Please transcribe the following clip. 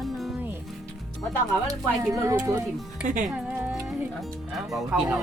น้อย บ่ต้องเอามันปล่อยกินแล้วลูกตัวกิน เบากินเรา